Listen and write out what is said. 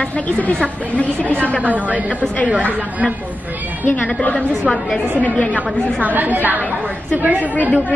Tapos nag-isip-isip ako noon. Tapos ayun, yun nga, natuloy kami sa swab test. Tapos sinabihan niya ako na sasama siya sa akin. Super, super duper.